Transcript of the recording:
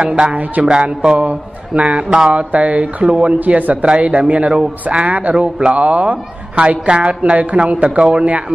ងដែរ ចម្រើនពរណា ដល់ទៅខ្លួនជាស្ត្រីដែលមានរូបស្អាតរូបល្អ ហើយកើតនៅក្នុងតកូលអ្នក។